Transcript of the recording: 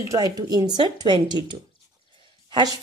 Try to insert 22. Hash.